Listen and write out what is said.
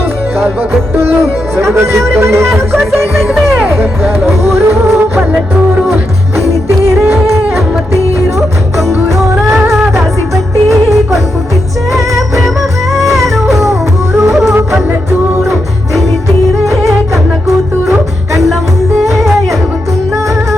కాల్వగట్టులు చెమట చుక్కల్లో ఊరు పల్లెటూరు, దీని తీరే అమ్మ తీరు, కొంగులోన దాసి పెట్టి కొడుకుకిచ్చే ప్రేమ వేరు. ఊరు పల్లెటూరు, దీని తీరే కన్న కూతురు, కళ్ళ ముందే ఎదుగుతున్నా.